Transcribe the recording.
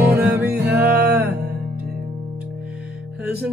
Every addict has an